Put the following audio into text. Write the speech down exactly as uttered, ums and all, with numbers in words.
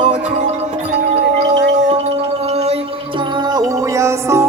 ชุมคอยเจ้าอย่าโซ